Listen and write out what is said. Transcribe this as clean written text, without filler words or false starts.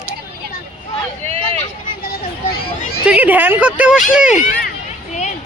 তুই কি ধ্যান করতে বসলি?